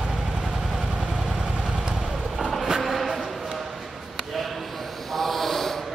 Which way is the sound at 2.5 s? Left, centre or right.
Centre.